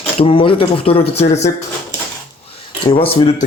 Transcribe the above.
Тому можете повторювати цей рецепт, і у вас вийдуть.